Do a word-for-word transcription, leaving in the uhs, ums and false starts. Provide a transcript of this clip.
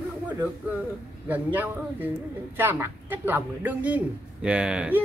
Không có được gần nhau thì xa mặt cách lòng là đương nhiên. Yeah.